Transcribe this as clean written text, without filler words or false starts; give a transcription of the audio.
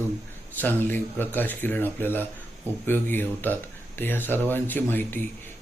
चांगले प्रकाश किरण आपल्याला उपयोगी होतात. तर ह्या सर्वांची माहिती.